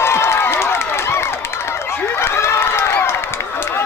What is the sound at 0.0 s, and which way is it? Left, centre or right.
Run, left.